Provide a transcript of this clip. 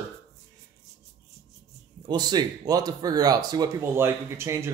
We'll see. We'll have to figure it out. See what people like. We could change it.